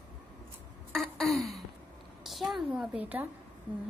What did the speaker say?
क्या हुआ बेटा?